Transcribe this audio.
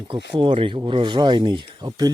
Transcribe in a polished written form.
Кокорий, урожайний.